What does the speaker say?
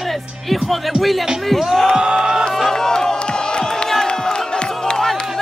Eres hijo de Will Smith. Por favor, señal, yo me subo al.